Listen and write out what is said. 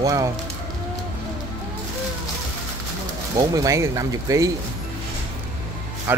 Không? 40 mấy gần 50 kg.